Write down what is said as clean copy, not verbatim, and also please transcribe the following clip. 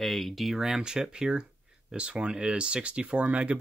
a DRAM chip here. This one is 64 megabit.